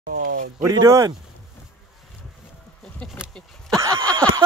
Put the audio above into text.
What are you doing?